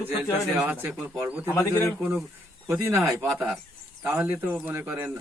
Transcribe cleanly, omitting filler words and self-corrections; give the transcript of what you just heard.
জেলটা দেওয়া হচ্ছে, কোনো পরবর্তীতে যদি কোনো ক্ষতি না হয় পাতার, তাহলে তো মনে করেন।